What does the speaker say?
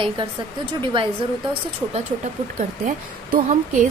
नहीं कर सकते, जो डिवाइजर होता है उससे छोटा छोटा पुट करते हैं। तो हम के।